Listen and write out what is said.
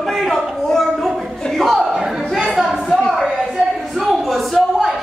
Made up word, no big deal. Look, if you're pissed, I'm sorry. I said Kazumba, so what?